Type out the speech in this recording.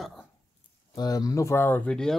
Another hour video.